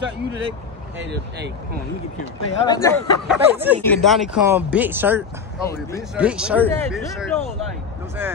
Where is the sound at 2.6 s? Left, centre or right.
Centre.